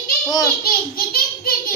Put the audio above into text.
हो.